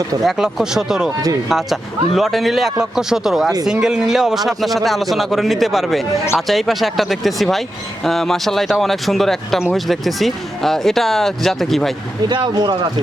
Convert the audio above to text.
1,17,000। জি। আচ্ছা, লটে নিলে 1,17,000, আর সিঙ্গেল নিলে অবশ্যই আপনার সাথে আলোচনা করে নিতে পারবে। আচ্ছা, এই পাশে একটা দেখতেছি ভাই, মাশাআল্লাহ, এটাও অনেক সুন্দর একটা মহিষ দেখতেছি। এটা যাতে কি ভাই? এটা মোরা জাতের।